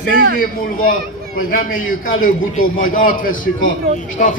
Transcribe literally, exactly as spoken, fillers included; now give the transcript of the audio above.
Négy év múlva, vagy reméljük előbb-utóbb majd átvesszük a stafétát.